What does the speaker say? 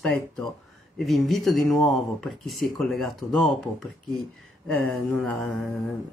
Aspetto e vi invito di nuovo, per chi si è collegato dopo, per chi non ha,